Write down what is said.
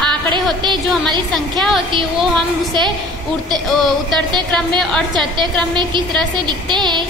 आंकड़े होते हैं, जो हमारी संख्या होती है, वो हम उसे उतरते क्रम में और चढ़ते क्रम में किस तरह से लिखते हैं।